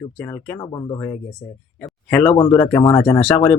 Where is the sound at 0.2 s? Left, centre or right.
Centre.